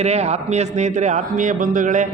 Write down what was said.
ಆತ್ಮೀಯ ಸ್ನೇಹಿತರೆ, ಆತ್ಮೀಯ ಬಂಧುಗಳೇ.